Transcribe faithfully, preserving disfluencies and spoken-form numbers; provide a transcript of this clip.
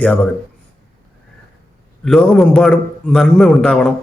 അധ്യാപകൻ. ലോകമെമ്പാടും നന്മ ഉണ്ടാവണം.